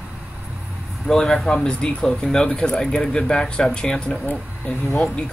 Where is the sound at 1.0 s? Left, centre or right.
Centre.